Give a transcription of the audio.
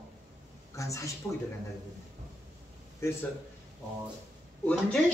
한 40폭이 들어간다 그러거든요. 그래서 언제